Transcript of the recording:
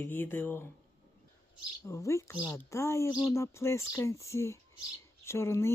Відео. Викладаємо на плесканці чорни.